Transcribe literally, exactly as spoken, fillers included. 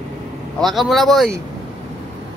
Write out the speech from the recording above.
Hawakan mo na, boy.